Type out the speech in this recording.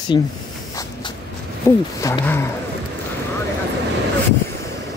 Sim. Puta.